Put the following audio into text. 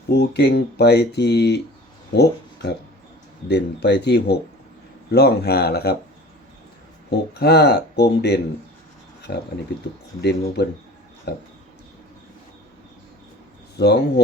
ปูเก่งไปที่6ครับ เด่นไปที่6ล่องหาละครับ65กลมเด่น ครับ อันนี้เป็นตัวกลมเด่นของเพิ่นครับ26